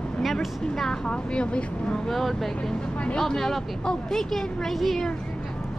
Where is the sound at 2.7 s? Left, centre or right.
Left.